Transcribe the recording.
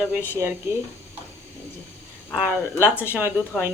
বেশি আর কি। আর লাচ্ছা সেমাই দুধ হয়নি।